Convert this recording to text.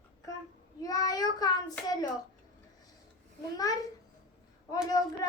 Joao Cancelo. Bunlar hologram.